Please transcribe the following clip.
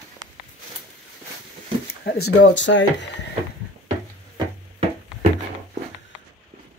Let's go outside.